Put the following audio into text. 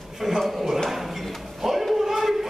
Eu falei, mas o horário? Olha o horário.